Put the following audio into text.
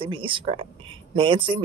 B. Scrap. Nancy.